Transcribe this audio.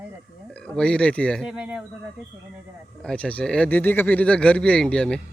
रहती है. वही रहती है. 6 महीने उधर रहते, 6 महीने इधर आती है. अच्छा, ये दीदी का फिर इधर घर भी है इंडिया में?